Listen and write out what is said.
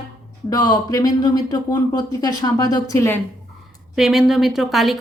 ড প্রেমেন্দ্র মিত্র কোন পত্রিকার সম্পাদক ছিলেন? প্রেমেন্দ্র মিত্র।